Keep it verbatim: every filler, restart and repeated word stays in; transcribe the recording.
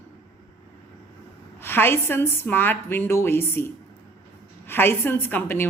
Hisense smart window A C, Hisense company.